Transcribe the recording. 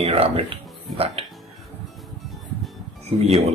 Rabbit that you will